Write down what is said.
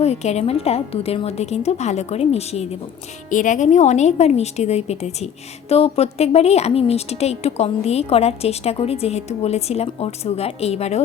ওই ক্যারামেলটা দুধের মধ্যে কিন্তু ভালো করে মিশিয়ে দেবো। এর আগে আমি অনেকবার মিষ্টি দই পেতেছি, তো প্রত্যেকবারই আমি মিষ্টিটা একটু কম দিয়েই করার চেষ্টা করি, যেহেতু বলেছিলাম ওর সুগার। এইবারেও।